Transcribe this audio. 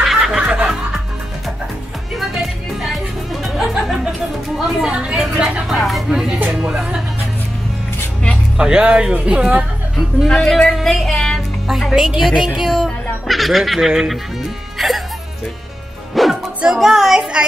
Di ba ganun yung sa'yo? Kaya yun. Happy birthday, Em! Ay, thank you, thank you. Birthday. So guys, I